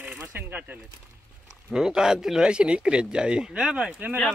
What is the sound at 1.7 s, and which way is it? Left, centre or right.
A man's voice, centre.